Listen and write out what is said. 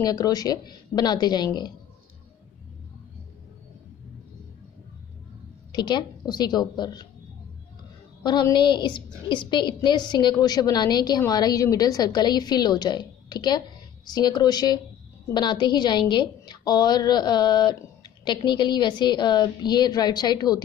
Single crochet बनाते जाएंगे, ठीक है, उसी के ऊपर। और हमने इस पे इतने सिंगल क्रोशे बनाने हैं कि हमारा ये जो मिडल सर्कल है ये फिल हो जाए, ठीक है। सिंगल क्रोशे बनाते ही जाएंगे और टेक्निकली वैसे ये राइट साइड होती।